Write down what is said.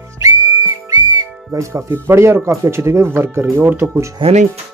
Guys काफ़ी बढ़िया और काफ़ी अच्छे तरीके से वर्क कर रही है, और तो कुछ है नहीं।